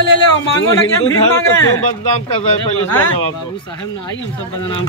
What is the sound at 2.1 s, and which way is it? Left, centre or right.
Speech, left.